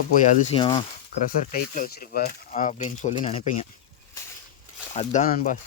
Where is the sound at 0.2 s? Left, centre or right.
Centre.